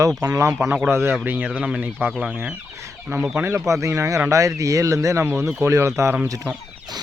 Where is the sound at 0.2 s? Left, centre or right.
Right.